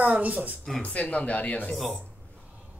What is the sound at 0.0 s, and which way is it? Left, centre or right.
Speech, right.